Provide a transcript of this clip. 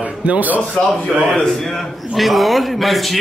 Não Dá um salve de longe assim, né? De longe, mas...